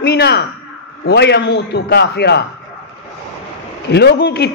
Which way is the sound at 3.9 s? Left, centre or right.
Left.